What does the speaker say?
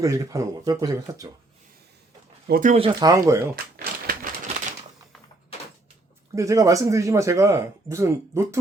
이렇게 파는 거예요. 그래갖고 제가 샀죠. 어떻게 보면 제가 다 한 거예요. 근데 제가 말씀드리지만 제가 무슨 노트.